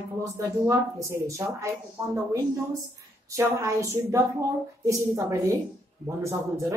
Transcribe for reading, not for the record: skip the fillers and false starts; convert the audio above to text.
Close the door? यसरी shall I open the windows? Shall I sweep the floor? यसरी तपाईँले भन्नु सक्नुहुन्छ। र।